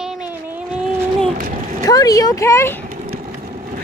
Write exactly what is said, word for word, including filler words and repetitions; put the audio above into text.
Cody, you okay?